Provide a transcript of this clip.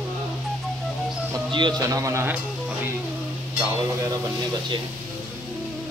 सब्जी और चना बना है, अभी चावल वगैरह बनने बचे हैं।